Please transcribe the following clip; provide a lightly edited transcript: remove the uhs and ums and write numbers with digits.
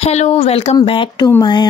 Hello, welcome back to my